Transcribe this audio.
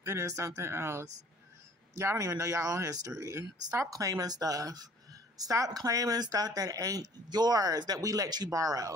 It is something else. Y'all don't even know y'all own history. Stop claiming stuff. Stop claiming stuff that ain't yours, that we let you borrow.